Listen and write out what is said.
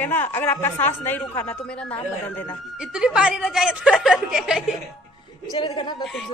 ना, अगर आपका सांस नहीं रुका ना तो मेरा नाम बदल देना। इतनी भारी रजाई तो रुकेगा ही। चलो दिखाना अपना।